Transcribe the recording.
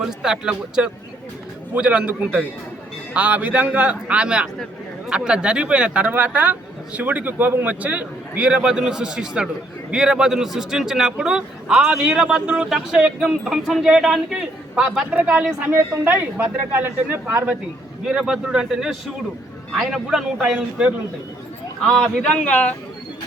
కొలిస్తే అట్లా వచ్చే పూజలు అందుకుంటుంది. ఆ విధంగా ఆమె అట్లా జరిగిపోయిన తర్వాత శివుడికి కోపం వచ్చి వీరభద్రుని సృష్టిస్తాడు. వీరభద్రుని సృష్టించినప్పుడు ఆ వీరభద్రుడు దక్ష యజ్ఞం ధ్వంసం చేయడానికి భద్రకాళి సమేతుండై, భద్రకాళి అంటేనే పార్వతి, వీరభద్రుడు అంటేనే శివుడు, ఆయన కూడా 108 పేర్లు ఉంటాయి. ఆ విధంగా.